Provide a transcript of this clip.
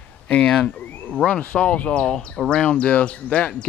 And run a Sawzall around this. That